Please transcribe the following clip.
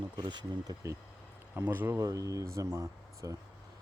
Ну, коротше, він такий. А можливо, і зима це.